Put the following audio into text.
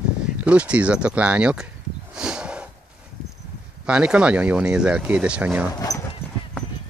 Luscizzatok, lányok! Pánika, nagyon jól nézel ki, édesanyja.